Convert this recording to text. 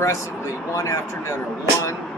Progressively, one after another. 1,